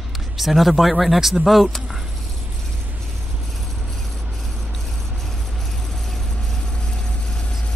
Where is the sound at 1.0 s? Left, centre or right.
Centre.